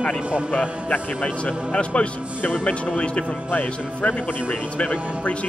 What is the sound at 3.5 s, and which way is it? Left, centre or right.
Speech, left.